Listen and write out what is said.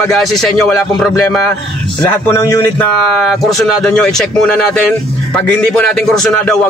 Mag-assist sa inyo, wala pong problema. Lahat po ng unit na kursunada nyo, i-check muna natin. Pag hindi po natin kursunada, wag